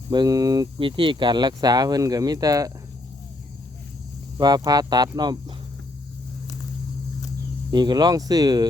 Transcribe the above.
เบิ่งวิธีการรักษาเพิ่นก็มีแต่ ว่าผ่าตัดเนาะ นี่ก็ลองซื้อ